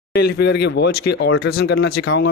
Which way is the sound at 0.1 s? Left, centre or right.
Left.